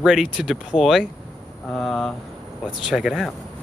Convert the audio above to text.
Ready to deploy. Let's check it out.